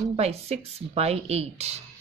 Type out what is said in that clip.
By 6 by 8.